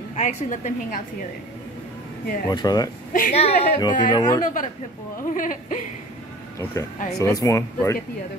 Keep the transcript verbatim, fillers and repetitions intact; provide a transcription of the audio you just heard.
I actually let them hang out together. Yeah. You wanna try that? No. You don't think that works? I don't know about a pit bull. Okay. All right, so that's one, right? let's Get the other.